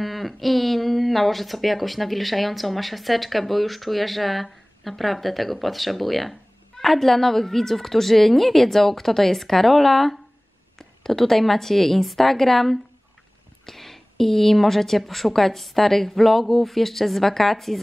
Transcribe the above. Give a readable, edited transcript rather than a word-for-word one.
I nałożę sobie jakąś nawilżającą maseczkę, bo już czuję, że naprawdę tego potrzebuję. A dla nowych widzów, którzy nie wiedzą, kto to jest Karola, to tutaj macie jej Instagram i możecie poszukać starych vlogów jeszcze z wakacji.